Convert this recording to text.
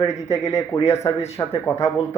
দিতে গেলে কুরিয়ার সার্ভিসের সাথে কথা বলতে।